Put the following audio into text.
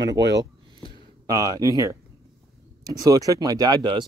Of oil in here. So a trick my dad does.